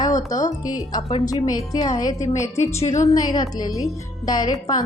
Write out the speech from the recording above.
होतं की आपण जी मेथी आहे ती मेथी चिरून नाही घातलेली, डायरेक्ट.